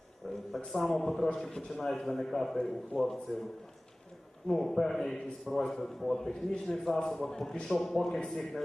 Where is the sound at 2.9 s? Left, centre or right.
Centre.